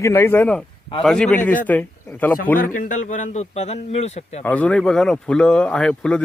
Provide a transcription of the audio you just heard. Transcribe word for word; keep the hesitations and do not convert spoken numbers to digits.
की नाहीच आहे ना, ताजी भेंडी दिसते त्याला फुल. शंभर क्विंटल पर्यंत उत्पादन मिळू शकते आपल्याला. अजूनही बघा ना, फुलं आहे, फुलं.